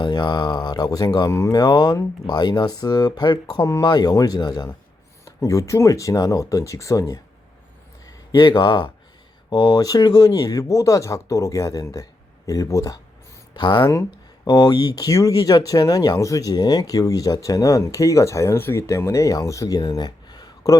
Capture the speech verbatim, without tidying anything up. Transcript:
지나냐라고 생각하면 마이너스 팔, 영을 지나잖아. 요쯤을 지나는 어떤 직선이야. 얘가 어, 실근이 일보다 작도록 해야 된대. 일보다. 단, 어, 이 기울기 자체는 양수지. 기울기 자체는 k가 자연수기 때문에 양수기는 해. 그럼.